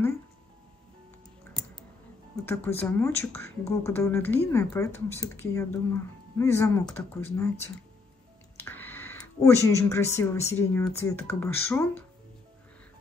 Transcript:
Вот такой замочек. Иголка довольно длинная, поэтому все-таки я думаю... Ну и замок такой, знаете. Очень-очень красивого сиреневого цвета кабошон.